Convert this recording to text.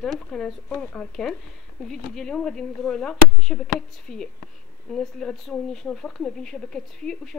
في قناة ام أركان. الفيديو ديال اليوم غادي نهضروا على شبكات التفييء. الناس اللي غتسولني شنو الفرق ما بين شبكة التفييء.